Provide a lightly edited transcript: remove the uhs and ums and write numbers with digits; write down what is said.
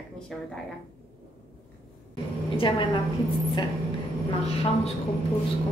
Tak mi się wydaje. Idziemy na pizzę, na chamsko-polską.